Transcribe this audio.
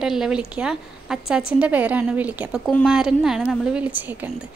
പേരല്ല വിളിക്കുക, അച്ചാച്ചന്റെ പേരാണ് വിളിക്കുക. അപ്പോൾ കുമാരൻ എന്നാണ് നമ്മൾ വിളിച്ചേക്കുന്നത്.